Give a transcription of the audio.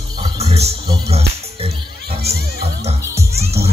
Agres Noblas and Bakso Anta.